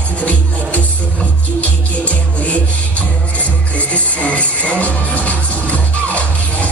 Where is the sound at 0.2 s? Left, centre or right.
Left.